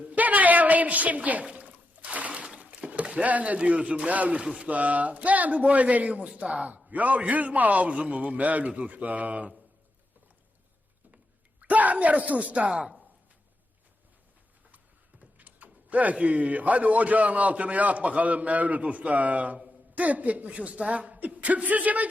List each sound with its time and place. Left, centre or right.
0.0 s a sound: right
1.5 s water: right
2.8 s a man's voice: right
11.6 s a man's voice: right
15.2 s a man's voice: right